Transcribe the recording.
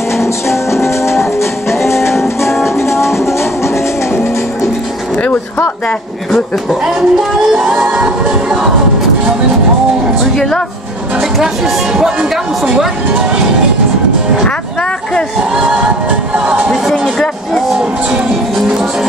It was hot there. Was you lost? The glasses rotten down somewhere. Ask Marcus. We've seen your glasses.